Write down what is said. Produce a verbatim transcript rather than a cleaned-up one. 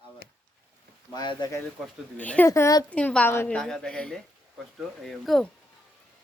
আবার মায়া দেখাইলে কষ্ট দিবে না, তুমি বাবা। আর টাকা দেখাইলে কষ্ট। গো।